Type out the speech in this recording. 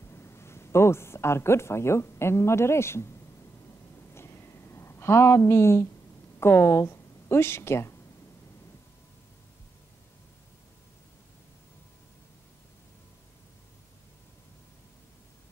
Both are good for you in moderation. Tha mi ag òl uisge.